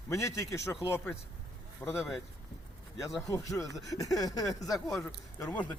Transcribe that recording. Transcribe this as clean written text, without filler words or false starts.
Мені тільки що хлопець, продавець. Я заходжу. Я говорю, можна.